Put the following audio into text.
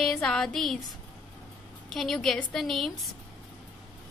Are these? Can you guess the names?